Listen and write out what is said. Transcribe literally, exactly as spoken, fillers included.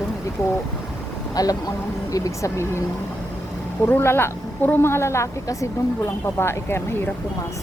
Hindi ko alam anong ibig sabihin nun. Puro lala, puro mga lalaki kasi doon, walang babae, kaya mahirap pumasok.